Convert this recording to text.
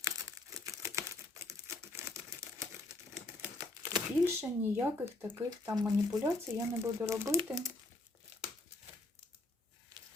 Більше ніяких таких там маніпуляцій я не буду робити.